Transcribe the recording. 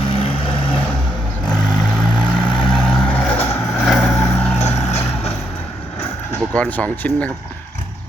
อุปกรณ์2ชิ้นนะครับ